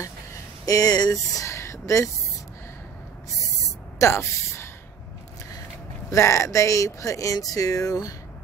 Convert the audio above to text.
Is this stuff that they put into